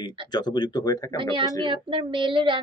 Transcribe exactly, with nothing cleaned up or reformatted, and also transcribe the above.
যথোপযুক্ত হয়ে থাকে আমরা মানে আমি আপনার মেলের।